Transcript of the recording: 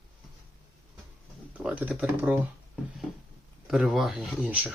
Давайте тепер про переваги інших.